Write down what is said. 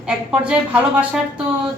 এক পর্যায়ে ভালোবাসার তো।